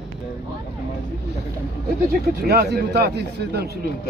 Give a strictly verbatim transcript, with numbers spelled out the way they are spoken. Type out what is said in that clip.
Uite ce cât Ia zi lui tati să-i dăm și lui.